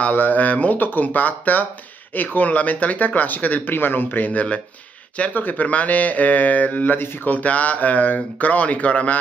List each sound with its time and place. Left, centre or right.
0.0 s speech: left